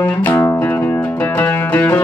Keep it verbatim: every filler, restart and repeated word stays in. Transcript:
(no speech)